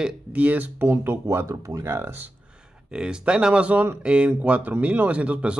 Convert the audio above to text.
10.4 pulgadas. Está en Amazon en 4,900 pesos.